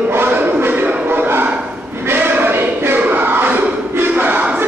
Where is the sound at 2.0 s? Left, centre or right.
Right.